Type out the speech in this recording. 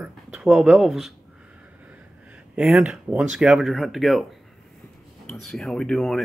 12 elves and one scavenger hunt to go. Let's see how we do on it.